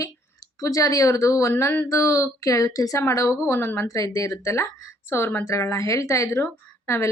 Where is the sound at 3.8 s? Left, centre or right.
Left.